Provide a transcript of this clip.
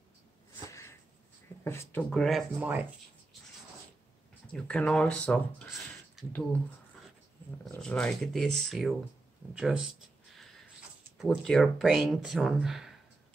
I have to grab my, you can also do like this, you just put your paint on.